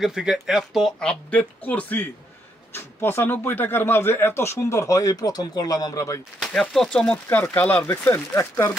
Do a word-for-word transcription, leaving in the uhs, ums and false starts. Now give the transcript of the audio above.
থেকে এত আপডেট করছি, পঁচানব্বই টাকার মাল যে এত সুন্দর হয় এই প্রথম করলাম আমরা ভাই। এত চমৎকার কালার দেখছেন, একটার।